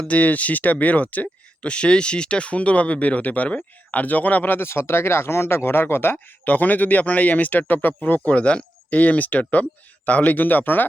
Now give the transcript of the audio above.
যে শীষটা বের হচ্ছে, তো সেই শীষটা সুন্দরভাবে বের হতে পারবে। আর যখন আপনাদের ছত্রাকের আক্রমণটা ঘটার কথা, তখনই যদি আপনারা এই অ্যামিস্টার টপটা প্রয়োগ করে দেন, এই অ্যামিস্টার টপ, তাহলেই কিন্তু আপনারা।